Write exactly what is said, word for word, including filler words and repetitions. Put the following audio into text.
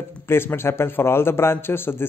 Placements happens for all the branches. So this.